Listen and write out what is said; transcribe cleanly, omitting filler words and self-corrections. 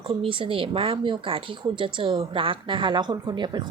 คุณมีเสน่ห์มากมีโอกาสที่คุณจะเจอรักนะคะ แล้วคนคนนี้เป็น